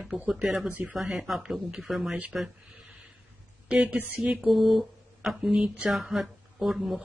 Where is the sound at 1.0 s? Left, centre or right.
Centre.